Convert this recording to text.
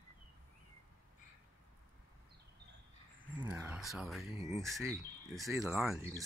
Yeah, so you can see the lines. You can